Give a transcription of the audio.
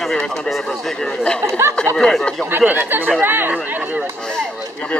Good. Good. You're gonna be right. You're gonna be right. You're gonna be right.